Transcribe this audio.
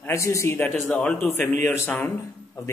As you see, that is the all too familiar sound of the